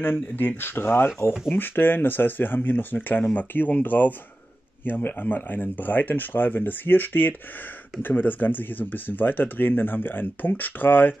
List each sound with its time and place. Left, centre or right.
0.0 s speech: left